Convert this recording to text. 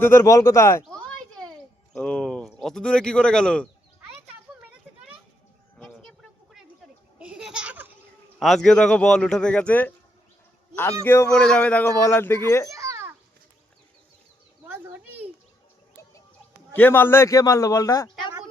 তোদের বল কোথায়? ও, অত দূরে কি করে গেল? আজকে দেখো বল উঠাতে গেছে, আজকেও পড়ে যাবে দেখো বল আনতে গিয়ে। কে মারলো, কে মারলো বলটা?